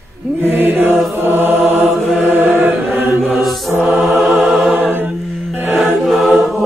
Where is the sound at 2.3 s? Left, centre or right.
Right.